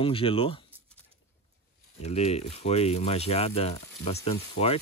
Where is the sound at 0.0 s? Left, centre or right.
Centre.